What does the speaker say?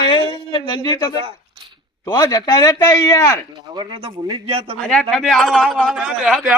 એ જલ્દી તમે તો જતા રહેતા યાર. આવડને તો ભૂલી જ ગયા તમે. અરે તમે આવો આવો આવો, બેહો, બેહો.